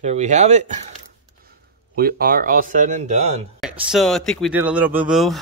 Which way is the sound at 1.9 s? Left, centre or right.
Right.